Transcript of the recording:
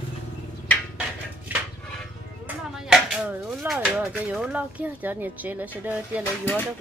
Lo rồi cho vô lo kia cho nhiệt chế là sẽ đưa tiền là vô đó.